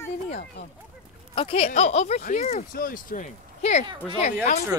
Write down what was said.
Video. Oh. Okay. Oh, over here. I need some silly string. Here. Where's all the extras?